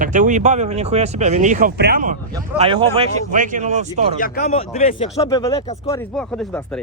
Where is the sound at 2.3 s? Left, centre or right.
Centre.